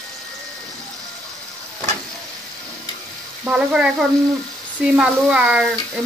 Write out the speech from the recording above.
ভালো করে এখন সিম, আলু আর